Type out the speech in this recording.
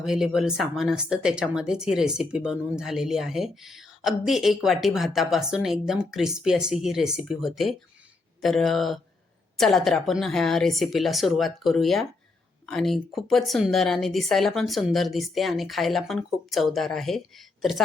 Available सामान असतं त्याच्यामध्येच ही रेसिपी बनवून झालेली आहे. अगदी एक वाटी भातापासून एकदम क्रिस्पी अशी ही रेसिपी होते. तर चला तर आपण ह्या रेसिपीला सुरुवात करूया. आणि खूपच सुंदर आणि दिसायला पण सुंदर दिसते आणि खायला पण खूप चवदार आहे. तर.